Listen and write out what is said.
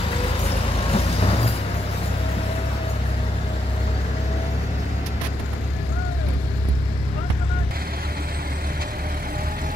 (no speech)